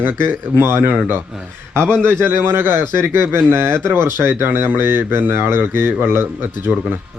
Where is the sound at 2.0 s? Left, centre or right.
Right.